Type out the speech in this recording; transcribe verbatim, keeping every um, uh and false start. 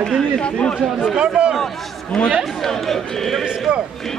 Scoreboard! Yes. Here we score.